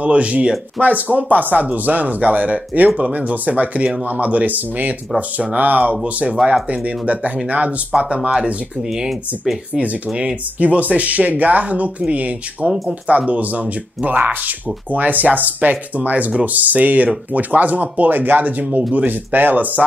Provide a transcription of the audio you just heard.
Tecnologia. Mas com o passar dos anos, galera, eu pelo menos, você vai criando um amadurecimento profissional, você vai atendendo determinados patamares de clientes e perfis de clientes, que você chegar no cliente com um computadorzão de plástico, com esse aspecto mais grosseiro, com quase uma polegada de moldura de tela, sabe?